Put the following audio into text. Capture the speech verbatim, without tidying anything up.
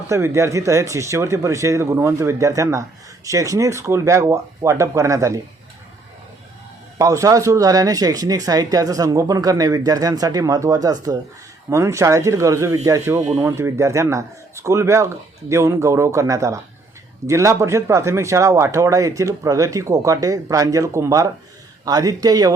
विद्यार्थी तसेच शिष्यवृत्ती परीक्षेतील गुणवंत विद्यार्थ्यांना शैक्षणिक स्कूल बॅग वा वाटप करण्यात आले. पावसाळा सुरू झाल्याने शैक्षणिक साहित्याचं संगोपन करणे विद्यार्थ्यांसाठी महत्त्वाचं असतं, म्हणून शाळेतील गरजू विद्यार्थी व गुणवंत विद्यार्थ्यांना स्कूल बॅग देऊन गौरव करण्यात आला. जिल्हा परिषद प्राथमिक शाळा वाठवडा येथील प्रगती कोकाटे, प्रांजल कुंभार, आदित्य यव.